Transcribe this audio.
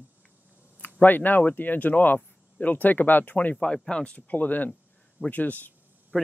Right now with the engine off, it'll take about 25 pounds to pull it in, which is pretty